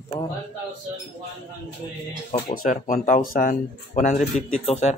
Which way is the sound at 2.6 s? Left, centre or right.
Left.